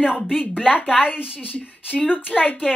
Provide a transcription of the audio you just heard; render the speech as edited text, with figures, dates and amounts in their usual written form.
Her big black eyes, she looks like